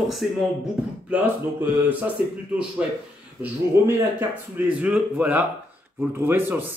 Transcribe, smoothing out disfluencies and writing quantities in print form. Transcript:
Forcément beaucoup de place, donc ça c'est plutôt chouette. Je vous remets la carte sous les yeux, voilà. Vous le trouverez sur le